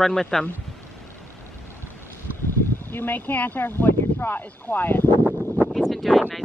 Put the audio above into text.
Run with them. You may canter when your trot is quiet. He's been doing nice.